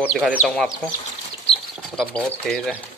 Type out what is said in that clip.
और दिखा देता हूँ आपको, थोड़ा बहुत तेज़ है।